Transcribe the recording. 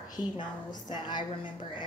He knows that I remember.